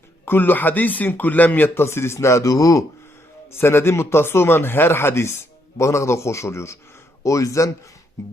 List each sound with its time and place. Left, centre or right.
0.3 s speech: left
1.8 s a man's voice: left
3.5 s speech: left
5.7 s a man's voice: left
7.3 s speech: left